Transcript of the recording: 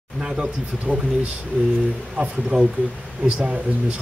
Nadat die vertrokken is, afgebroken, is daar een